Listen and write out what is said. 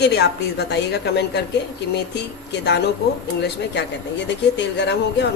के लिए आप प्लीज़ बताइएगा कमेंट करके कि मेथी के दानों को इंग्लिश में क्या कहते हैं। ये देखिए तेल गरम हो गया और।